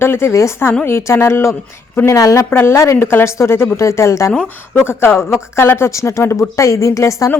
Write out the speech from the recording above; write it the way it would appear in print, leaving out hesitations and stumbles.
అయితే వేస్తాను ఈ ఛానల్లో. ఇప్పుడు నేను అల్లినప్పుడల్లా రెండు కలర్స్ తోటి అయితే బుట్టలు అయితే వెళ్తాను. ఒక కలర్తో వచ్చినటువంటి బుట్ట దీంట్లో వేస్తాను.